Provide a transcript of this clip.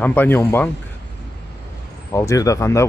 Компаньон банк, ал жерде кандай.